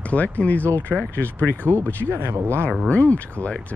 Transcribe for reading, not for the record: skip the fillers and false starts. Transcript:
Collecting these old tractors is pretty cool, but you got to have a lot of room to collect.